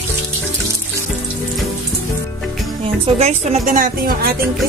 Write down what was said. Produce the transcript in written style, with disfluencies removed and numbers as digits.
Ayan. So guys, sunod na natin yung ating